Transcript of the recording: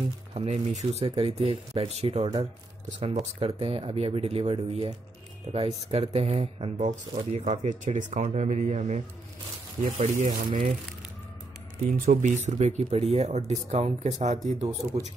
हमने मीशो से करी थी एक बेडशीट ऑर्डर, तो उसका अनबॉक्स करते हैं। अभी अभी डिलीवर्ड हुई है, तो गाइस करते हैं अनबॉक्स। और ये काफ़ी अच्छे डिस्काउंट में मिली है हमें। ये पड़ी है हमें 320 रुपये की पड़ी है और डिस्काउंट के साथ ये 200 कुछ।